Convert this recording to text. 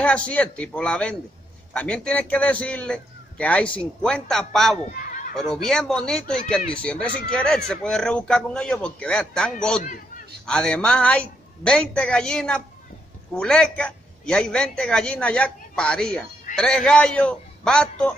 Es así, el tipo la vende. También tienes que decirle que hay 50 pavos, pero bien bonitos, y que en diciembre si quiere él se puede rebuscar con ellos porque vea, están gordos. Además hay 20 gallinas culecas y hay 20 gallinas ya paridas. 3 gallos bastos.